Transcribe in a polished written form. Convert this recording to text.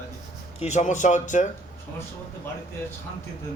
কি সমস্যা হচ্ছে? সমস্যা বলতে বাড়িতে শান্তিতে।